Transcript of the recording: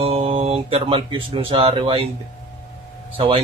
Thermal fuse dun sa rewind, sa wind.